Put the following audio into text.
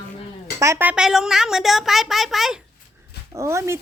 ไปไปไปลงน้ำเหมือนเดิมไปไปไป โอ้ยมี